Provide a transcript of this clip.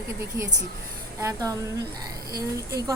দেখিয়েছি। তো এই।